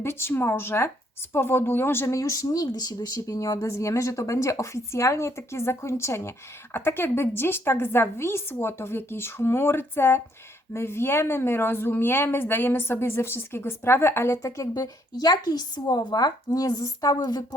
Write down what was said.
Być może spowodują, że my już nigdy się do siebie nie odezwiemy, że to będzie oficjalnie takie zakończenie. A tak jakby gdzieś tak zawisło to w jakiejś chmurce, my wiemy, my rozumiemy, zdajemy sobie ze wszystkiego sprawę, ale tak jakby jakieś słowa nie zostały wypowiedziane.